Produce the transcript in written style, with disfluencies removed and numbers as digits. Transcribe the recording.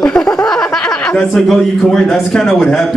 That's like all you can wear. That's kind of what happened.